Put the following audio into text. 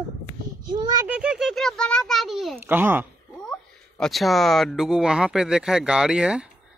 हुआ देखो कितना बड़ा गाड़ी है। कहाँ? अच्छा डुगू वहाँ पे देखा है गाड़ी है।